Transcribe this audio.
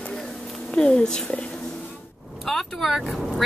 His face. Off to work.